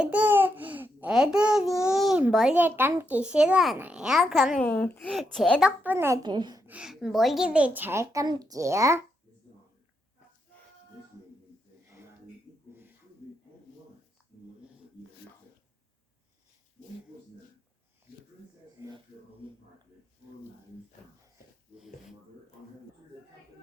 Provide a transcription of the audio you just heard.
애들이 머리를 감기 싫어하나요? 그럼 제 덕분에 머리를 잘 감지요.